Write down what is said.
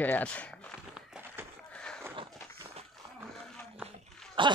यार।